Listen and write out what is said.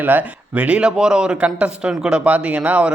வெளியில் போகிற ஒரு கண்டஸ்டன்ட் கூட பார்த்தீங்கன்னா அவர்.